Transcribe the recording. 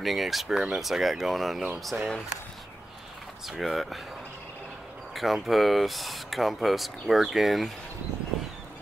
Experiments I got going on, you know what I'm saying? So we got compost working.